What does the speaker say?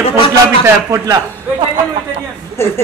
पोटला पीता है, पोटला।